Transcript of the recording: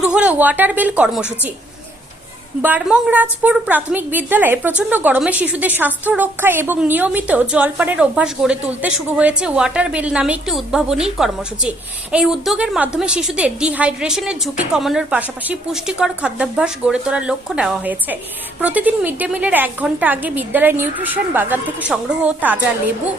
শুরু হলো ওয়াটার বিল কর্মসূচি। বারমংরাজপুর প্রাথমিক বিদ্যালয়ে প্রচণ্ড গরমে শিশুদের স্বাস্থ্য রক্ষা এবং নিয়মিত জলপানের অভ্যাস গড়ে তুলতে শুরু হয়েছে ওয়াটার বেল নামে একটি উদ্ভাবনী কর্মসূচি। এই উদ্যোগের মাধ্যমে শিশুদের ডিহাইড্রেশনের ঝুঁকি কমানোর পাশাপাশি পুষ্টিকর খাদ্যাভ্যাস গড়ে তোলার লক্ষ্য নেওয়া হয়েছে। প্রতিদিন মিড ডে মিলের 1 ঘন্টা আগে বিদ্যালয়ের নিউট্রিশন বাগান থেকে সংগ্রহ তাজা লেবু।